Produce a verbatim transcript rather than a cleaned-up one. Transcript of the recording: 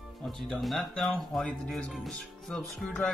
Once you've done that though, all you have to do is get your Phillips screwdriver.